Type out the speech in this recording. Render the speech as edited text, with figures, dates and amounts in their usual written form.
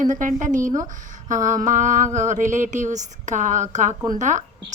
ఎందుకంటే నేను మా రిలేటివ్స్ కాకుండా.